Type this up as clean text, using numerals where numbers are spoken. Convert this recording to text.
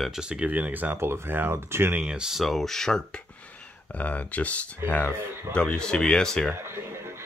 Just to give you an example of how the tuning is so sharp, just have WCBS here.